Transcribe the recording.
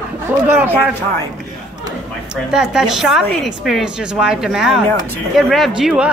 We'll go to a park. Time. That shopping experience just wiped him out. I know, totally. It revved you up.